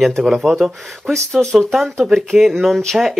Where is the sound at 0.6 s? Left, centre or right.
Centre.